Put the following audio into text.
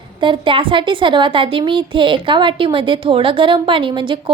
तर त्यासाठी सर्वात आधी मी इथे एका वाटीमध्ये थोडं गरम पाणी म्हणजे.